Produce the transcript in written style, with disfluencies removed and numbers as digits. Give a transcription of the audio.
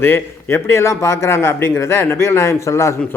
எப்படியெல்லாம் பார்க்குறாங்க அப்படிங்கிறத நபிகள் நாயகம் ஸல்லல்லாஹு.